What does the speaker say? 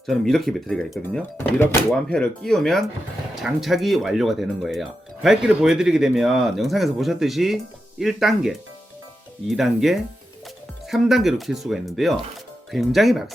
저는 이렇게 배터리가 있거든요. 이렇게 5A를 끼우면 장착이 완료가 되는 거예요. 밝기를 보여드리게 되면 영상에서 보셨듯이 1단계, 2단계, 3단계로 킬 수가 있는데요. 굉장히 밝습니다.